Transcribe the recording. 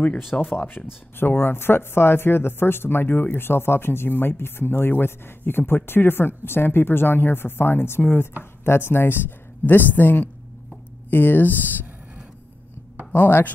Do-it-yourself options. So we're on fret 5 here. The first of my do-it-yourself options you might be familiar with. You can put two different sandpapers on here for fine and smooth. That's nice. This thing is, well, actually,